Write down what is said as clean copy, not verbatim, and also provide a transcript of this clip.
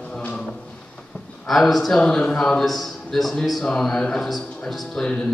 I was telling him how this new song, I just played it in.